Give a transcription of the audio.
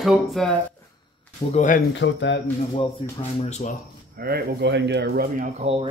Coat that. We'll go ahead and coat that in the weld through primer as well. All right, we'll go ahead and get our rubbing alcohol.